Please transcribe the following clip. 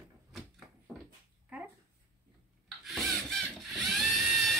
Got it?